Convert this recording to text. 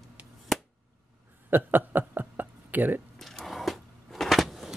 Get it?